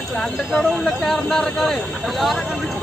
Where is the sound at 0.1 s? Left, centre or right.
Centre.